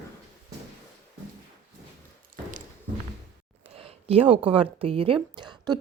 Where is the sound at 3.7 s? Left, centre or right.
Right.